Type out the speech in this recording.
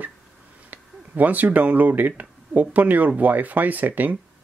Once you download it, open your Wi-Fi setting.